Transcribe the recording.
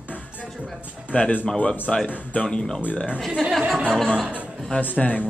That's your website. That is my website. Don't email me there. I will not. Outstanding.